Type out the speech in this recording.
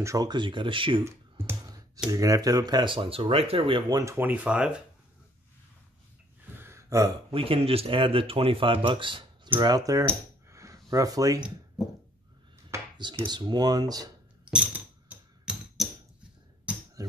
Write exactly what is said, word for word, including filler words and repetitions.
Control because you got to shoot. So you're gonna have to have a pass line. So right there we have one twenty-five. Uh, we can just add the twenty-five bucks throughout there, roughly. Let's get some ones. There.